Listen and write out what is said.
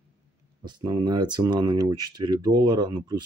Основная цена на него 4 доллара, но плюс.